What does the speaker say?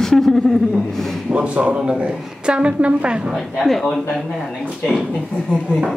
អូនសក់នោះហ្នឹងឯង ចង់នឹកនំប៉ា ចាំអូនដឹងណាអាហ្នឹងចេក។